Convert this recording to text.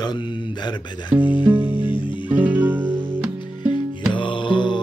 جان در بدنی. یا.